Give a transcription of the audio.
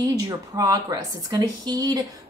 Your progress. It's going to heed